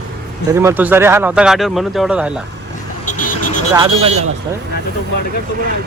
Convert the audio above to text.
तरी मग तुझा जरी हा नव्हता गाडीवर म्हणून तेवढा राहिला, म्हणजे अजून काय झालं असतं. आता तो मडकर तो पण.